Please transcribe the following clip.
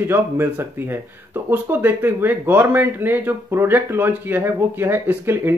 Job मिल सकती है। तो उसको देखते हुए गवर्नमेंट ने जो प्रोजेक्ट लॉन्च किया है वो किया है स्किल।